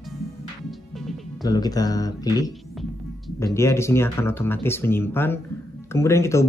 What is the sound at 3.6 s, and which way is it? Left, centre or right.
Speech, centre.